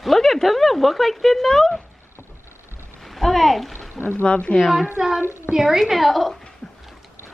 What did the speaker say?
Look at, doesn't it look like Finn though? Okay. I love him. We got some dairy milk.